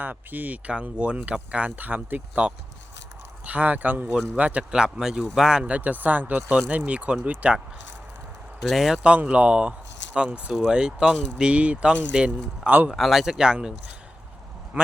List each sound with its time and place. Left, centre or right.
0.0 s speech: right
0.7 s speech: right
4.7 s speech: centre
5.6 s speech: right
8.7 s speech: centre
9.0 s speech: right
12.9 s speech: centre
13.4 s speech: centre